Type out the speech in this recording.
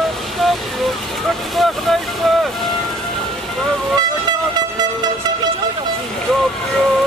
Kampioen! Gelukkig burgemeester! We worden kampioen! Kampioen!